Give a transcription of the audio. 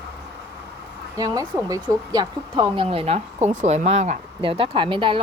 ยังไม่ส่งไปชุบ อยากชุบทองยังเลยนะ คงสวยมากอะ่ะ เดี๋ยวถ้าขายไม่ได้